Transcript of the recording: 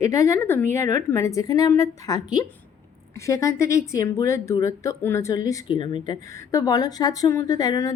এটা জানো তো মীরা রোড, মানে যেখানে আমরা থাকি সেখান থেকে এই চেম্বুরের দূরত্ব 39 কিলোমিটার। তো বলো, 7 সমুদ্র 13